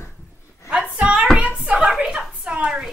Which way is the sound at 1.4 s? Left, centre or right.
Right.